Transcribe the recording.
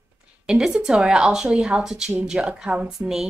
In this tutorial, I'll show you how to change your account name.